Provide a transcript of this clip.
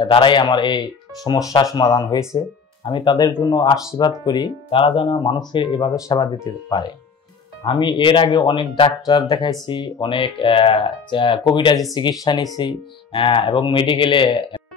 দ্বারাই আমার এই সমস্যার সমাধান হয়েছে। আমি তাদের জন্য আশীর্বাদ করি, তারা যেন মানুষের এভাবে সেবা দিতে পারে। আমি এর আগে অনেক ডাক্তার দেখাইছি, অনেক কবিরাজি চিকিৎসা নিছি এবং মেডিকেলে।